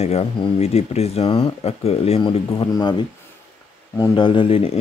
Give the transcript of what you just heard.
Sénégal, moom mii di président ak li moo di gouvernement bi, moom daal na leen.